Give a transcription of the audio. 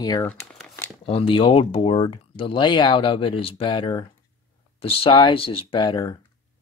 Here on the old board, the layout of it is better, the size is better.